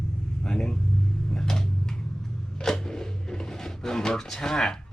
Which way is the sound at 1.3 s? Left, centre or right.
Centre.